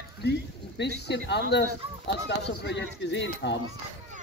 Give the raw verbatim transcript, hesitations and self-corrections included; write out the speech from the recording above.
Fliegt ein bisschen anders als das, was wir jetzt gesehen haben.